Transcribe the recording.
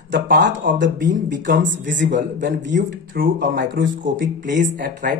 The path of the beam becomes visible when viewed through a microscopic place at right